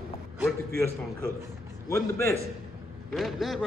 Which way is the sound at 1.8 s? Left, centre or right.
Centre.